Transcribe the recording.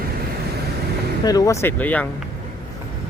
ไม่รู้ว่าเสร็จหรือยัง